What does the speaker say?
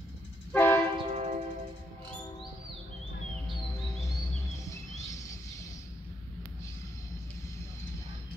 (no speech)